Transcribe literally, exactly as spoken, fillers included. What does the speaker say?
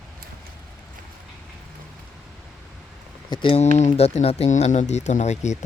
Ito yung dati nating ano dito nakikita.